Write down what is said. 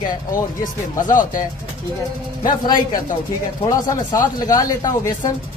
है, और जिसमें मज़ा होता है, ठीक है, मैं फ्राई करता हूँ, ठीक है। थोड़ा सा मैं साथ लगा लेता हूँ बेसन।